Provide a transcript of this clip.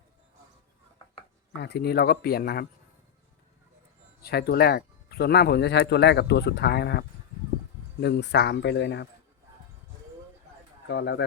ทีนี้เราก็เปลี่ยนนะครับ ใช้ตัวแรก ส่วนมากผมจะใช้ตัวแรกกับตัวสุดท้ายนะครับ13ไปเลยนะครับ ก็แล้วแต่